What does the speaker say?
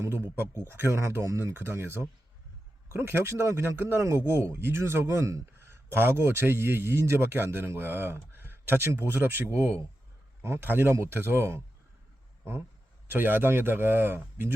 아무도 못 받고 국회의원 하나도 없는 그 당에서. 그럼 개혁신당은 그냥 끝나는 거고 이준석은 과거 제2의 이인제밖에 안 되는 거야. 자칭 보수랍시고 단일화 못해서 저 야당에다가.